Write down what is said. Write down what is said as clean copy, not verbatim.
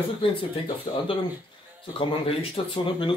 Frequenz empfängt auf der anderen. So kann man Relaisstationen benutzen.